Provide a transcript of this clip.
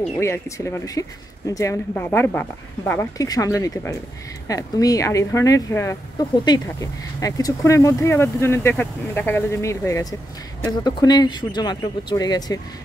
ওই আর কি ছেলে মানুষই, যে মানে বাবার বাবা, বাবা ঠিক সামলে নিতে পারবে। হ্যাঁ, তুমি আর এ ধরনের তো হতেই থাকে। হ্যাঁ, কিছুক্ষণের মধ্যেই আবার দুজনের দেখা দেখা গেল যে মিল হয়ে গেছে। ততক্ষণে সূর্য মাথার উপর চড়ে গেছে।